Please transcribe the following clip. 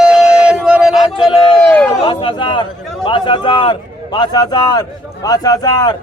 5000, 5000, 5000, 5000।